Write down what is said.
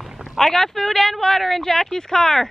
I got food and water in Jackie's car.